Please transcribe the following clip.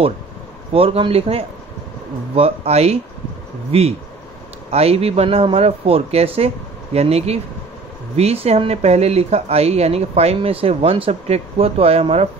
4 को हम लिख रहे हैं IV, IV बना हमारा 4। कैसे, यानी कि V से हमने पहले लिखा I, यानी कि 5 में से 1 सब्ट्रैक्ट हुआ तो आया हमारा।